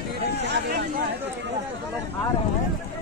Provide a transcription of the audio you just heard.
पीछे का जो रास्ता है, पीछे के रास्ते से लोग आ रहे हैं।